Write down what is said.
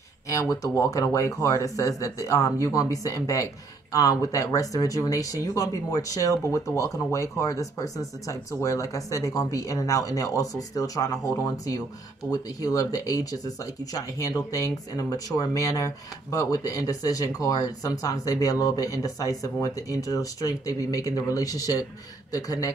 And with the walking away card, it says that you're going to be sitting back with that rest and rejuvenation. You're going to be more chill. But with the walking away card, this person's the type to where, like I said, they're going to be in and out, and they're also still trying to hold on to you. But with the Healer of the Ages, it's like you try to handle things in a mature manner. But with the indecision card, sometimes they be a little bit indecisive. And with the Angel of Strength, they be making the relationship, the connection.